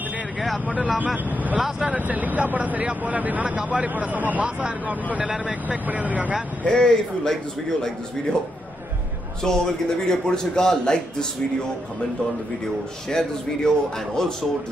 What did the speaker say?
இருக்கு. அது மட்டும் இல்லாம லாஸ்டா நடிச்ச லிங்கா படம் சரியா போல அப்படின்னா கபாலி படம் செம்ம மாசா இருக்கும் அப்படின்னு சொல்லிட்டு எல்லாருமே எக்ஸ்பெக்ட் பண்ணி வந்திருக்காங்க. Hey, if you like this video, like this video. So உங்களுக்கு இந்த வீடியோ பிடிச்சிருக்கா, like this video, comment on the video, share this video and also.